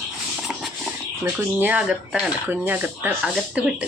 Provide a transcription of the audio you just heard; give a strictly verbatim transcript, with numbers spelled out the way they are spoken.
ഇന്ന് കുഞ്ഞ് അകത്താണ്, കുഞ്ഞകത്ത് അകത്ത് വിട്ട്.